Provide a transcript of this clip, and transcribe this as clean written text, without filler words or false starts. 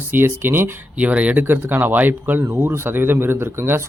CSK இவரை எடுக்கிறதுக்கான வாய்ப்புகள் 100% இருந்திருக்குங்க.